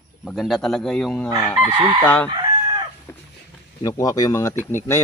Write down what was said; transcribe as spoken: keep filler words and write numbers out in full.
Maganda talaga yung uh, resulta. Kinukuha ko yung mga teknik na yun.